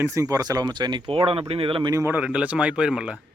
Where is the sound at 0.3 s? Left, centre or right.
Right.